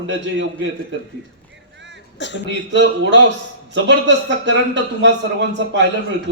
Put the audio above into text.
जे योग्य आहे ते करतील. आणि इथं एवढा जबरदस्त करंट तुम्हा सर्वांचा पाहायला मिळतो.